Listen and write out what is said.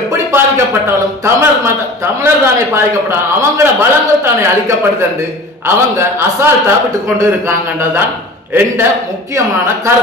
எப்படி பாதிக்கப்பட்டாலும் தமிழர் தானே பாதிக்கப்பட்டாலும் அவங்கள வளங்கள் தானே அழிக்கப்படுது அவங்க அசால்ட்டா விட்டு கொண்டு இருக்காங்கன்றதான் எந்த முக்கியமான கருத்து.